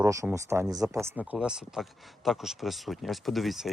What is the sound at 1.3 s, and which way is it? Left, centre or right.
Speech, centre.